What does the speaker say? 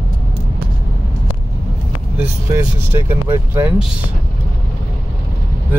This space is taken by Trends.